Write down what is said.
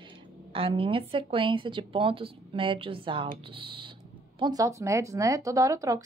A minha sequência de pontos médios altos. Pontos altos médios, né? Toda hora eu troco.